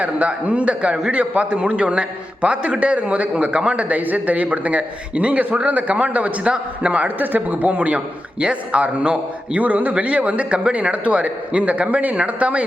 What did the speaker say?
இருந்தால் இந்த வீடியோ பார்த்து முடிஞ்ச உடனே பார்த்துக்கிட்டே இருக்கும்போது உங்கள் கமாண்டை தயவுசெய்து தெரியப்படுத்துங்க. நீங்கள் சொல்கிற அந்த கமாண்டை வச்சு தான் நம்ம அடுத்த ஸ்டெப்புக்கு போக முடியும். S R no. இவர் வந்து வெளியே வந்து கம்பெனி நடத்துவார். இந்த கம்பெனி நடத்தாமல்.